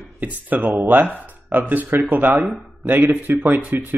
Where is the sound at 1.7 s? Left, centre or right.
Right.